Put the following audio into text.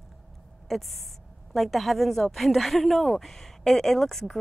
It's like the heavens opened. I don't know. It looks